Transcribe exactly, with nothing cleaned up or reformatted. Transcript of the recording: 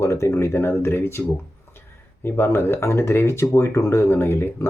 കൊല്ലത്തിനുള്ളിൽ തന്നെ അത് ദ്രവിച്ചു പോകും. ഈ പറഞ്ഞത് അങ്ങനെ ദ്രവിച്ചു പോയിട്ടുണ്ട് എന്നുണ്ടെങ്കിൽ.